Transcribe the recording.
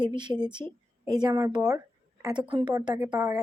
Heavy সেজেছি। এই যে আমার বর, এতক্ষণ পর তাকে পাওয়া গেছে।